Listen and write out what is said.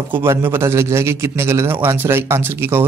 आपको बाद में पता चल जाएगा कि कितने गलत है। आंसर की का।